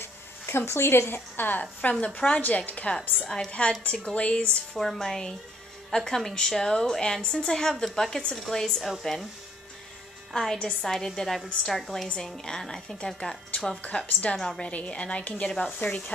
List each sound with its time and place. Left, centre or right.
0.0 s speech: left
1.8 s a woman's voice: left
3.3 s a woman's voice: centre
4.7 s a woman's voice: centre
10.3 s a woman's voice: centre
14.6 s a woman's voice: left
15.8 s speech: left